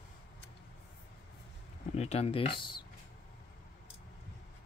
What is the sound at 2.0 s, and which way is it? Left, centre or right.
Speech, left.